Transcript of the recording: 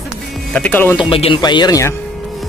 Tapi kalau untuk bagian playernya,